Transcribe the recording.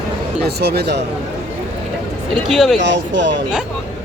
সবেদা। এটা কিভাবে কাউ ফল। হ্যাঁ?